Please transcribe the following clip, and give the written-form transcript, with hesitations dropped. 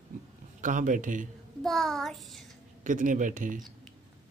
कहाँ बैठे हैं? बस। कितने बैठे हैं?